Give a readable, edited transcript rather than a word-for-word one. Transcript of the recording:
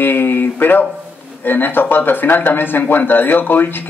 Pero en estos cuartos de final también se encuentra Djokovic,